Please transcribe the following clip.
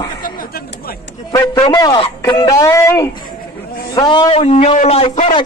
Peit to mo, 9473, correct.